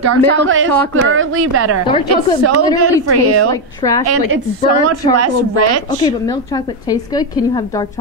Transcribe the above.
Dark chocolate is thoroughly better. Dark chocolate it's so good for you. Like trash, like and it's so much less rich. Okay, but milk chocolate tastes good. Can you have dark chocolate?